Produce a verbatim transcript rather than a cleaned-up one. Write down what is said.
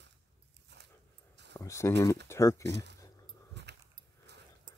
I don't see any turkey.